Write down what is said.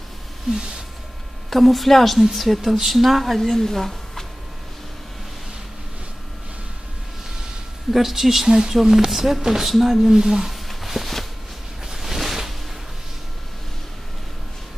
Камуфляжный цвет, толщина 1,2. Горчичный темный цвет, толщина 1,2.